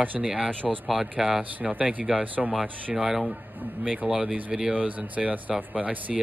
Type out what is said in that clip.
Watching the Ashholes podcast. You know, thank you guys so much. You know, I don't make a lot of these videos and say that stuff, but I see